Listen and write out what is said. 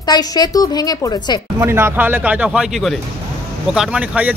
তাই সেতু ভেঙে পড়েছে। কাটমানি না খাওয়ালে কাজটা হয় কি করে? ও কাটমানি খাইয়ে।